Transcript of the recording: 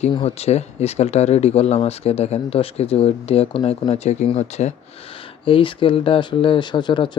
হচ্ছে। স্কেলটা রেডি করলাম আজকে, দেখেন 10 কেজি ওয়েট দিয়ে কোনায় কোনায় চেকিং হচ্ছে। এই স্কেলটা আসলে সচরাচর।